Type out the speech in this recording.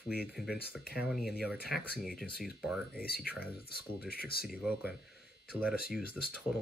We had convinced the county and the other taxing agencies, BART, AC Transit, the school district, City of Oakland, to let us use this total